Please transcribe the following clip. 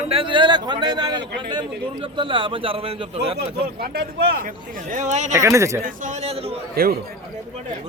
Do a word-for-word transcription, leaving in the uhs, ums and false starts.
ఎక్కడి నుంచి వచ్చారు? ఏ ఊరు?